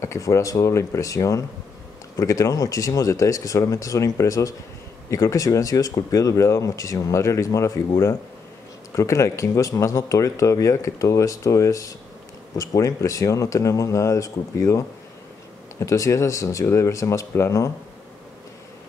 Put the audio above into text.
A que fuera solo la impresión, porque tenemos muchísimos detalles que solamente son impresos y creo que si hubieran sido esculpidos le hubiera dado muchísimo más realismo a la figura. Creo que la de Kingo es más notorio todavía que todo esto es pues pura impresión, no tenemos nada de esculpido. Entonces sí, esa sensación de verse más plano.